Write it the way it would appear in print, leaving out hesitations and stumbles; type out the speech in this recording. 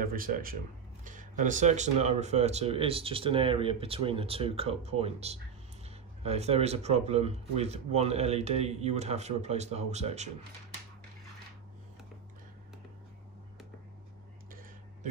Every section. And a section that I refer to is just an area between the two cut points. If there is a problem with one LED, you would have to replace the whole section. The